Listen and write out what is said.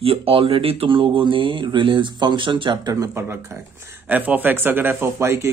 ये ऑलरेडी तुम लोगों ने फंक्शन चैप्टर में पढ़ रखा है। F of x अगर F of Y के।